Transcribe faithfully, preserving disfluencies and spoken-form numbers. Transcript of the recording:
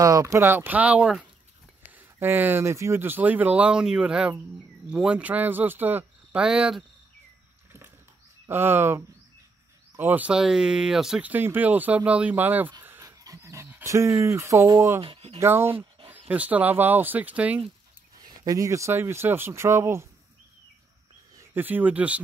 Uh, put out power, and if you would just leave it alone, you would have one transistor bad, uh, or say a sixteen pill or something other, you might have two, four gone instead of all sixteen, and you could save yourself some trouble if you would just